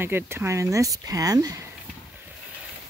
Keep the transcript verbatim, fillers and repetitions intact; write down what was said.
A good time in this pen.